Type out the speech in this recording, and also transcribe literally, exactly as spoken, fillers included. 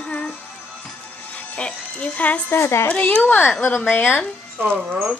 Uh-huh. Okay, you pass the deck. What do you want, little man?